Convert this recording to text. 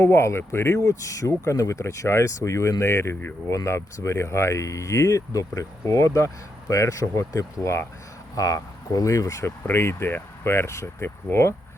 Тривалий період щука не витрачає свою енергію, вона зберігає її до приходу першого тепла. А коли вже прийде перше тепло,